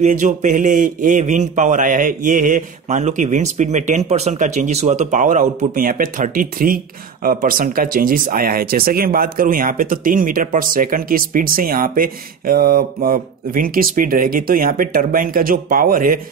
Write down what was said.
ये जो पहले ये विंड पावर आया है ये है, मान लो कि विंड स्पीड में 10% का चेंजेस हुआ तो पावर आउटपुट में यहाँ पे 33% का चेंजेस आया है। जैसे कि मैं बात करूं यहाँ पे तो 3 मीटर पर सेकंड की स्पीड से यहाँ पे विंड की स्पीड रहेगी, तो यहाँ पे टरबाइन का जो पावर है।